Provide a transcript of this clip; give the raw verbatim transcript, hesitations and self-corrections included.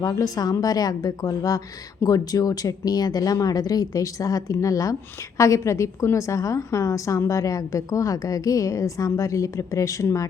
ಯಾವಾಗಲೂ ಸಾಂಬಾರೇ ಆಗಬೇಕು ಅಲ್ವಾ? ಗೊಜ್ಜು, ಚಟ್ನಿ ಅದೆಲ್ಲ ಮಾಡಿದ್ರೆ ಹಿತೇಶ್ ಸಹ ತಿನ್ನಲ್ಲ. ಹಾಗೆ ಪ್ರದೀಪ್ಗೂ ಸಹ ಸಾಂಬಾರೇ ಆಗಬೇಕು. ಹಾಗಾಗಿ ಸಾಂಬಾರಿಲ್ಲಿ ಪ್ರಿಪ್ರೇಷನ್ ಮಾಡಿ.